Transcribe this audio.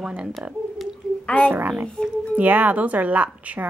One in the ceramic. Yeah, those are Lapcha.